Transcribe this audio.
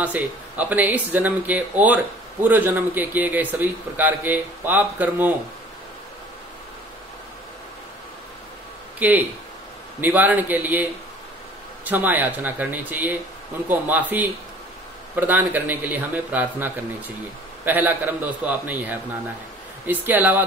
से अपने इस जन्म के और पूर्व जन्म के किए गए सभी प्रकार के पाप कर्मों के निवारण के लिए क्षमा याचना करनी चाहिए, उनको माफी प्रदान करने के लिए हमें प्रार्थना करनी चाहिए। पहला कर्म दोस्तों आपने यह अपनाना है। इसके अलावा।